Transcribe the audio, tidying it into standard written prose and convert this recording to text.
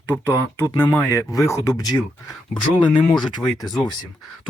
Тобто тут немає виходу бджіл. Бджоли не можуть вийти зовсім.